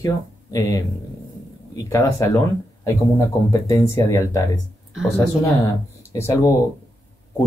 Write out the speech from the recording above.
Y cada salón hay como una competencia de altares. O sea, Ah, mira. es algo.